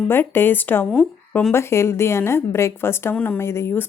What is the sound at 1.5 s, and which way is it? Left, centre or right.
A woman's voice, left.